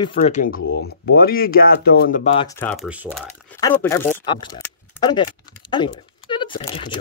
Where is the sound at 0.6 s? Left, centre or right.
Left; by 3.3 s centre.